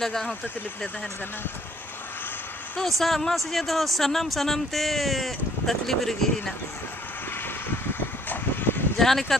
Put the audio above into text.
ᱞᱟᱜᱟᱜ ᱦᱚᱸ ᱛᱟᱠᱞᱤᱯ ᱞᱮ ᱛᱟᱦᱮᱱ ᱠᱟᱱᱟ᱾ ᱛᱚ ᱥᱚᱢᱟᱡᱽ ᱫᱚ ᱥᱟᱱᱟᱢ ᱥᱟᱱᱟᱢ ᱛᱮ ᱛᱟᱠᱞᱤᱯ ᱨᱮᱜᱮ ᱦᱮᱱᱟᱜ ᱞᱮᱭᱟ᱾ ᱡᱟᱦᱟᱸ ᱞᱮᱠᱟ᱾